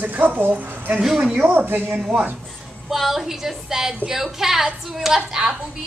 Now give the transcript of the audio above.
A couple, and who, in your opinion, won? Well, he just said, "Go Cats," when we left Applebee's.